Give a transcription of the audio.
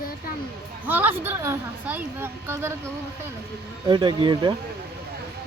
এটা কি এটা?